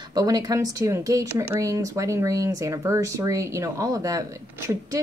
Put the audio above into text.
But when it comes to engagement rings, wedding rings, anniversary, you know, all of that, traditionally,